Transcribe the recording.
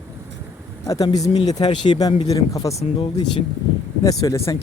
Zaten bizim millet her şeyi ben bilirim kafasında olduğu için ne söylesen.